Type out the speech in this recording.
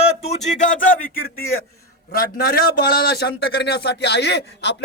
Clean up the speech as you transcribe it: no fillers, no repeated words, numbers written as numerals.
तुझी गाजावी कीर्ती. रडणाऱ्या बाळाला शांत करण्यासाठी आई आपल्या.